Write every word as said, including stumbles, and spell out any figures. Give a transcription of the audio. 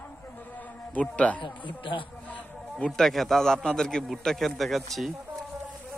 ভুট্টা, ভুট্টা ক্ষেত। আজ আপনাদেরকে ভুট্টা ক্ষেত দেখাচ্ছি।